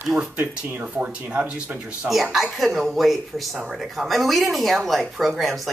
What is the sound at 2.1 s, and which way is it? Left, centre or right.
Speech, centre.